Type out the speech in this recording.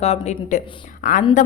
அப்படின்ட்டு. அந்த.